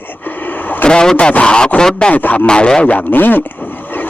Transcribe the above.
เราตถาคตได้ทำมาแล้วอย่างนี้